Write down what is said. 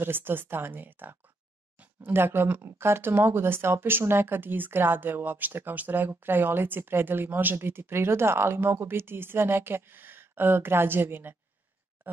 Čvrsto stanje je tako. Dakle, kartom mogu da se opišu nekad i zgrade uopšte, kao što rekao, krajolici, predeli, može biti priroda, ali mogu biti i sve neke građevine.